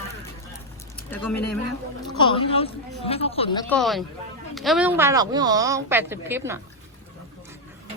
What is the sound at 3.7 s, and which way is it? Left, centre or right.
A woman's voice, centre.